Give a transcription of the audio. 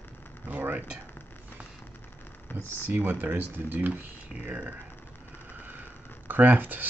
All right. Let's see what there is to do here. Craft